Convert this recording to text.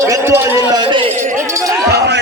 గద్వాల జిల్లా అండి.